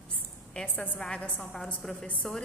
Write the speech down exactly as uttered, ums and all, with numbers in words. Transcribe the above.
Essas vagas são para os professores.